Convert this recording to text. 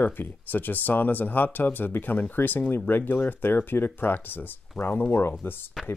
Therapy, such as saunas and hot tubs, have become increasingly regular therapeutic practices around the world. This paper.